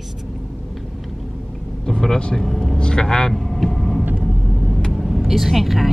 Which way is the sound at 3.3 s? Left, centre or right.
Centre.